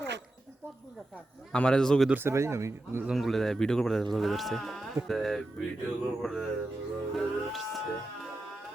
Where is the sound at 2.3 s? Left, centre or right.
Right.